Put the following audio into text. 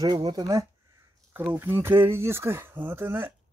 Уже вот она, крупненькая редиска. Вот она.